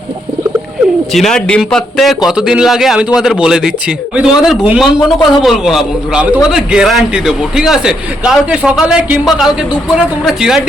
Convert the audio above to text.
চীনার ডিম পাততে কতদিন লাগে আমি তোমাদের বলে দিচ্ছি। আমি তোমাদের ভুংভাং কোনো কথা বলবো না বন্ধুরা, আমি তোমাদের গ্যারান্টি দেবো, ঠিক আছে? কালকে সকালে কিংবা কালকে দুপুরে তোমরা চীনার